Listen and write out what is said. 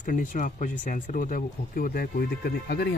Condition में आपका जो सेंसर होता है वो ओके होता है, कोई दिक्कत नहीं। अगर।